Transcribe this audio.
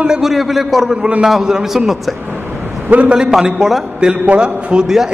ঘুরিয়ে ফিরে করবেন? বলে না হুজুর আমি সুন্নত চাই। বলে তাহলে পানি পড়া, তেল পড়া, ফু দিয়া।